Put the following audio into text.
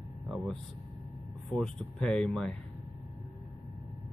I was forced to pay my